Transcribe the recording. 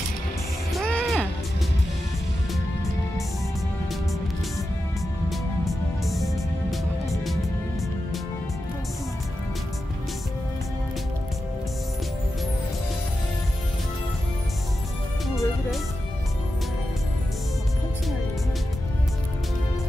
왜 그래? 막 펀치 날리네.